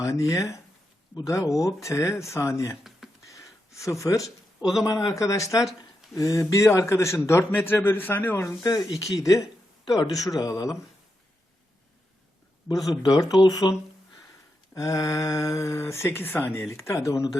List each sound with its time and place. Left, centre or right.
0.0 s speech: left
3.2 s gasp: left
4.8 s a man's voice: left
8.6 s speech: left
9.8 s speech: left
12.6 s speech: left
13.0 s speech: left
14.8 s a man's voice: left